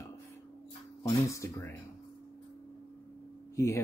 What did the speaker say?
On Instagram. He